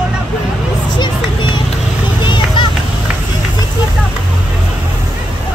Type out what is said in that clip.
Le style, c'est des équipes.